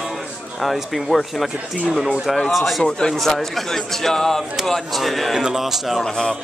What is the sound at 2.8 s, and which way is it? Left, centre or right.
Speech, centre.